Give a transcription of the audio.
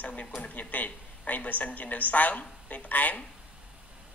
សូវមានគុណភាពទេ។ ហើយបើសិនជានៅសើម ហើយផ្អែម។